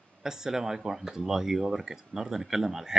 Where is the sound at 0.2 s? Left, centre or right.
Centre.